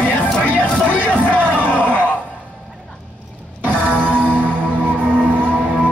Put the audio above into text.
やそいやそいや。